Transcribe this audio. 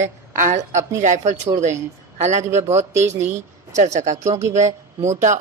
अपनी राइफल छोड़ गए हैं। हालांकि वह बहुत तेज नहीं चल सका क्योंकि वह मोटा।